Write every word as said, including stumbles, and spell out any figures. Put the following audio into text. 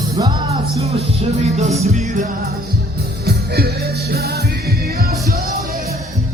Na cóż mi to svira?